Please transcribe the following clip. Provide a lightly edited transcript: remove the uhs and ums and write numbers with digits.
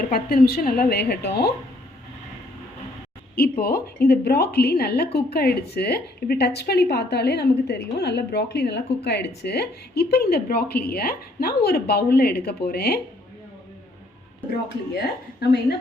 ஒரு 10 நிமிஷம் நல்லா வேகட்டும். இப்போது இந்த ப்ராக்லி நல்லா குக் ஆகிடுச்சு. இப்படி டச் பண்ணி பார்த்தாலே நமக்கு தெரியும் நல்லா ப்ராக்லி நல்லா குக் ஆகிடுச்சு. இப்போ இந்த ப்ராக்லியை நான் ஒரு பவுலில் எடுக்க போகிறேன். ப்ராக்லியை நம்ம என்ன